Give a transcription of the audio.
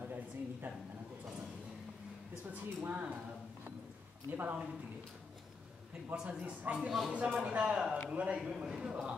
अगाडि चाहिँ निता ढुङ्गानाको चर्चा थियो। त्यसपछि उहाँ नेपाल आउने बित्तिकै फेरि वर्षाजी अस्तिसम्म निता ढुङ्गाना हिरोइन भनेको।